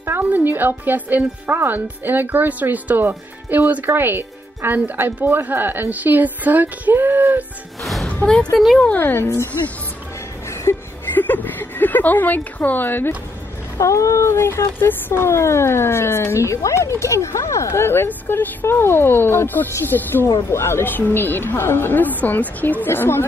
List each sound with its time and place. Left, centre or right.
0.2 s speech: right
7.8 s music: centre
8.7 s a woman's voice: left
9.0 s speech: left
10.7 s a sound: left
11.1 s a sound: left
13.7 s speech: left
20.4 s speech: left